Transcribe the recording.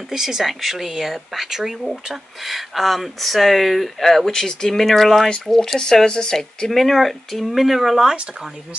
This is actually battery water, which is demineralised water. So as I say, demineralised, I can't even